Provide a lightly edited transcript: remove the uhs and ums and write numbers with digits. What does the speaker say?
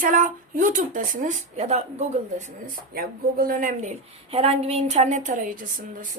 Mesela YouTube'dasınız ya da Google'dasınız. Ya Google önemli değil. Herhangi bir internet tarayıcısındasınız.